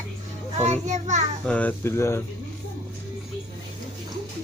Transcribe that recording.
Acaba. Evet, biliyorum.